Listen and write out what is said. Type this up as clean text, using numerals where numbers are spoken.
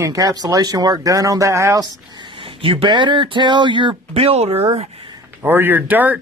Encapsulation work done on that house, you better tell your builder or your dirt